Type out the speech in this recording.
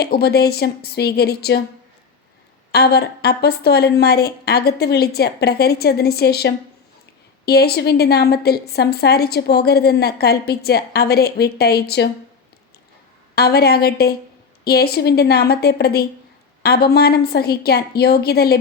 ഉപദേശം സ്വീകരിച്ചു. അവർ അപ്പസ്തോലന്മാരെ അകത്ത് വിളിച്ച് പ്രഹരിച്ചതിനു ശേഷം യേശുവിന്റെ നാമത്തിൽ സംസാരിച്ചു പോകരുതെന്ന് കൽപ്പിച്ച് അവരെ വിട്ടയച്ചു. അവരാകട്ടെ യേശുവിന്റെ നാമത്തെ പ്രതി അപമാനം സഹിക്കാൻ യോഗ്യത.